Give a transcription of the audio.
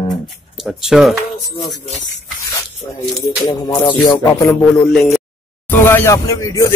अच्छा। बस बस बस। हमारा भी अपने बोल लेंगे। तो गाइस आपने वीडियो।